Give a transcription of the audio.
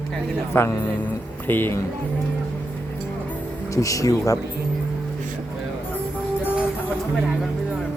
ฟังเพลง ชิวๆครับ